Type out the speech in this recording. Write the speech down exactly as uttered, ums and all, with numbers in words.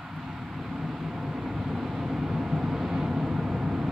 (no speech)